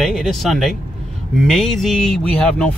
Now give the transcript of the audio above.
It is Sunday. We have no